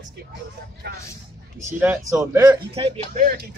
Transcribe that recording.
You see that? So you can't be American.